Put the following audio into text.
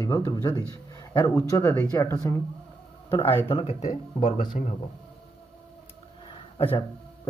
ତ୍ରିଭୁଜ ଦେଇଛି, ଏହାର ଉଚ୍ଚତା ଦେଇଛି 8 ସେମି, ତେଣୁ ଆୟତନ କେତେ ବର୍ଗ ସେମି ହେବ? ଆଚ୍ଛା।